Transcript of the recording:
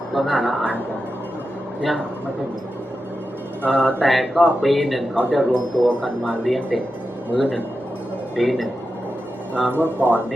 ก็น่าละอายกัน ยากไม่ค่อยมี แต่ก็ปีหนึ่งเขาจะรวมตัวกันมาเลี้ยงเด็กมื้อหนึ่ง ปีหนึ่ง เมื่อก่อน